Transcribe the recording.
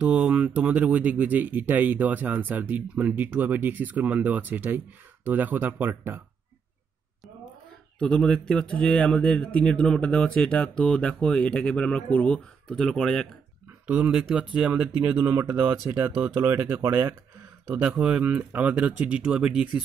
তো তোমাদের বই দেখবে যে এটাই দেওয়া আছে আনসার, ডি মানে d two y by dx square মান দেওয়া আছে এটাই। তো দেখো তারপরেরটা। তো তোমরা দেখতে পাচ্ছ যে আমাদের তিনের দু নম্বরটা দেওয়া আছে এটা। তো দেখো, এটাকে এবার আমরা করবো। তো চলো করা যাক। তো তোমরা দেখতে পাচ্ছ যে আমাদের তিনের দু নম্বরটা দেওয়া আছে এটা। তো চলো এটাকে করা যাক। তো দেখো, আমাদের হচ্ছে d two y by dx।